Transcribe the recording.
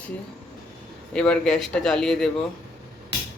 এবার গ্যাসটা জ্বালিয়ে দেব।